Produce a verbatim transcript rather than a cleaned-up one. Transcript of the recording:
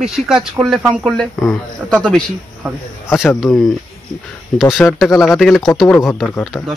বেশি কাজ করলে, ফার্ম করলে হুম। তত বেশি হবে। আচ্ছা, দু- দশ হাজার টাকা লাগাতে গেলে কত বড় ঘর দরকার তা? দশ।